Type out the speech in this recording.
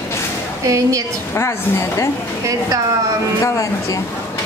Нет. Разные, да? Это Голландия.